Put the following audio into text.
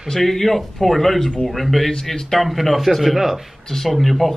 So you're not pouring loads of water in, but it's damp enough just enough to sodden your pocket.